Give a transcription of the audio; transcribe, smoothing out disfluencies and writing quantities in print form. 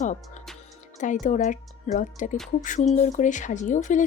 তাই তো ওরা রথটাকে খুব সুন্দর করে সাজিয়েও ফেলেছে।